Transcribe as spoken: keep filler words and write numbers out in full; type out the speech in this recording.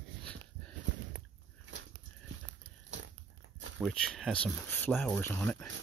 Which has some flowers on it.